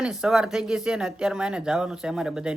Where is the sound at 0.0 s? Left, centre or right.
Centre.